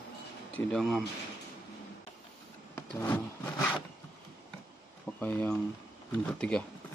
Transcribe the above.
Tidak ngam. Kita pakai yang nombor 3.